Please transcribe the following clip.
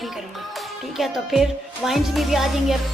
करूँगा, ठीक है। तो फिर वाइन्स भी आ जाएंगे।